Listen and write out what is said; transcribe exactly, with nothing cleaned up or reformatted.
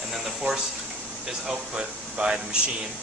And then the force is output by the machine.